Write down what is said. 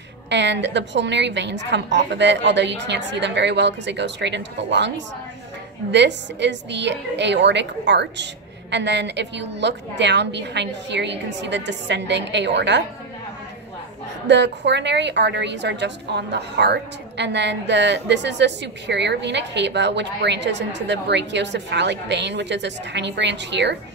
And the pulmonary veins come off of it, although you can't see them very well because they go straight into the lungs. This is the aortic arch. And then if you look down behind here, you can see the descending aorta. The coronary arteries are just on the heart, and then this is the superior vena cava, which branches into the brachiocephalic vein, which is this tiny branch here.